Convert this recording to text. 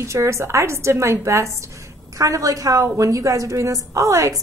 Teacher, so I just did my best, kind of like how when you guys are doing this, all I